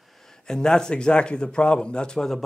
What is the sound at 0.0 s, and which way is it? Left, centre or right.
Speech, centre.